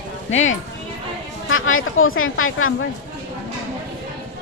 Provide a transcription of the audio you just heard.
นี่ ถ้าไอตะโกแซงไปกลำไว้